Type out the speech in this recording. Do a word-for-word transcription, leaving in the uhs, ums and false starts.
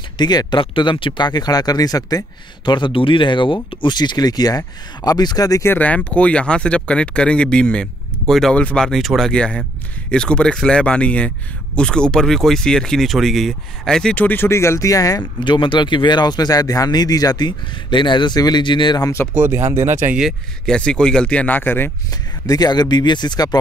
ठीक है। ट्रक तो एकदम चिपका के खड़ा कर नहीं सकते, थोड़ा सा दूरी रहेगा वो, तो उस चीज़ के लिए किया है। अब इसका देखिए रैंप को यहाँ से जब कनेक्ट करेंगे बीम में, कोई डबल्स बार नहीं छोड़ा गया है, इसके ऊपर एक स्लैब आनी है, उसके ऊपर भी कोई सीयर की नहीं छोड़ी गई है। ऐसी छोटी छोटी गलतियां हैं जो मतलब कि वेयर हाउस में शायद ध्यान नहीं दी जाती, लेकिन as a civil engineer हम सबको ध्यान देना चाहिए कि ऐसी कोई गलतियां ना करें। देखिए अगर B B S इसका।